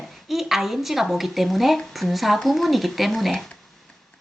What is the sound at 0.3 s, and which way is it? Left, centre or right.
Speech, centre.